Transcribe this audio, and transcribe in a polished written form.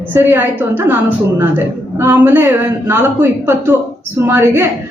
ಸರಿ ಆಯ್ತು ಅಂತ ನಾನು ಸುಮ್ಮನಾದೆ. ಆಮೇಲೆ 4:20 ಸುಮಾರಿಗೆ.